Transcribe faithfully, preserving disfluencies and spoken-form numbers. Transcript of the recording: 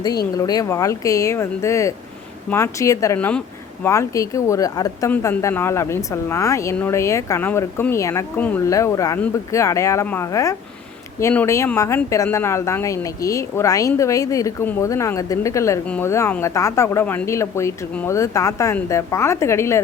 எங்களுடைய வாழ்க்கையே வந்து மாற்றிய தருணம், வாழ்க்கைக்கு ஒரு அர்த்தம் தந்த நாள் அப்படின்னு சொல்லலாம். என்னுடைய கணவருக்கும் எனக்கும் உள்ள ஒரு அன்புக்கு அடையாளமாக என்னுடைய மகன் பிறந்த நாள் தாங்க இன்றைக்கி. ஒரு ஐந்து வயது இருக்கும்போது நாங்கள் திண்டுக்கல்லில் இருக்கும்போது அவங்க தாத்தா கூட வண்டியில் போயிட்டுருக்கும்போது தாத்தா இந்த பாலத்துக்கு அடியில்.